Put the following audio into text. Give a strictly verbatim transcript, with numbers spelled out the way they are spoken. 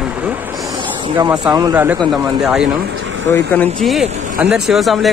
ఇప్పుడు ఇంకా మా సాములు రాలే, కొంతమంది ఆగినాం. సో ఇక్కడ నుంచి అందరు శివస్వాములే.